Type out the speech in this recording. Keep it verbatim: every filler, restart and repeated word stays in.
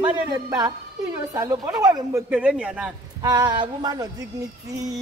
Gba iyo salobo no wa mo gbere ni ana. Ah, woman of dignity.